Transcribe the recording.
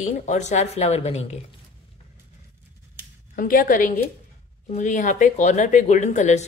3 और 4 फ्लावर बनेंगे। हम क्या करेंगे कि मुझे यहाँ पे कॉर्नर पे गोल्डन कलर।